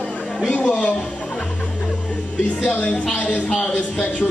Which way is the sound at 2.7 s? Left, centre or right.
Left.